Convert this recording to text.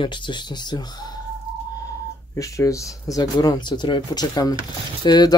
Czy coś w tym stylu. Jeszcze jest za gorąco, trochę poczekamy.